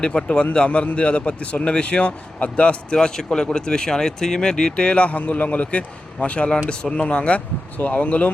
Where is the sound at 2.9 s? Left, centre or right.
Centre.